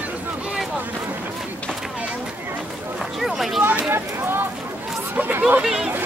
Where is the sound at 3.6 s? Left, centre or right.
Right.